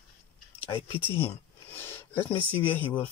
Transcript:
I pity him. Let me see where he will.